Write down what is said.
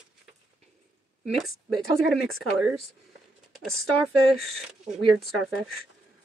Mix, it tells you how to mix colors. A starfish, a weird starfish.